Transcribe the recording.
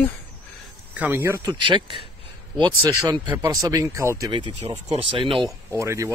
Coming here to check what Szechuan peppers are being cultivated here. Of course, I know already what.